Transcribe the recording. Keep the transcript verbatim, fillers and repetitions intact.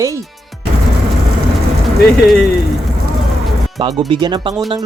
Hey! Hey! Bago bigyan ng pangunang.